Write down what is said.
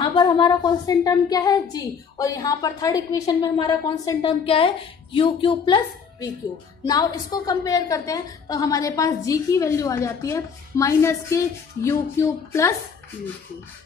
पर हमारा constant term क्या है, जी, और यहाँ पर थर्ड इक्वेशन में हमारा कांस्टेंट टर्म क्या है, u cube plus v cube। Now इसको कंपेयर करते हैं तो हमारे पास जी की वैल्यू आ जाती है minus k u cube plus v cube।